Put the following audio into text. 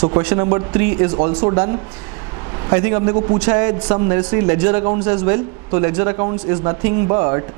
So question number 3 is also done. I think अपने को पूछा है some necessary ledger accounts as well. तो ledger accounts is nothing but